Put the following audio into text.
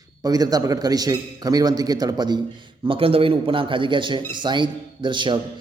પવિત્રતા પ્રગટ કરી છે? ખમીરવંતી કે તળપદી. મકરંદ દવેનું ઉપનામ ખાલી જગ્યા છે? સાહિત્ય દર્શક.